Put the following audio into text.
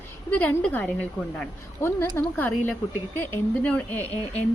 ഇത് രണ്ട് കാര്യങ്ങൾ കൊണ്ടാണ്. ഒന്ന്, നമുക്കറിയില്ല കുട്ടിക്ക് എന്തിനോ.